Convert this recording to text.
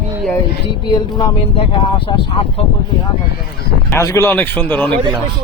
DPL tournament দেখা আসা সার্থক হলো। হাঁসগুলো অনেক সুন্দর, অনেকগুলো হাঁস।